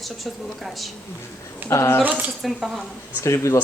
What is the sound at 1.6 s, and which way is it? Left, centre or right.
Speech, left.